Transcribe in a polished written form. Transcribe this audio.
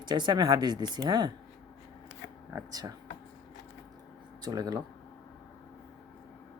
চাইছে, আমি হাদিস দিছি। হ্যাঁ, আচ্ছা চলে গেল।